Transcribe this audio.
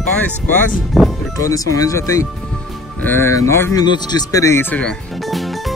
Rapaz, quase acertou nesse momento, já tem 9 minutos de experiência já.